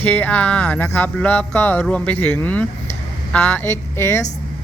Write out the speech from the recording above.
KR นะครับ แล้วก็รวมไปถึง RXS.